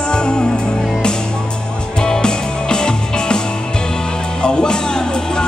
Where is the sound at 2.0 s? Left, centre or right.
Centre.